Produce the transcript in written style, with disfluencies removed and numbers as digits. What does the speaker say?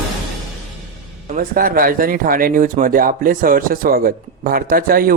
नमस्कार, राजधानी ठाणे न्यूजमध्ये आपले सहर्ष स्वागत. भारताच्या.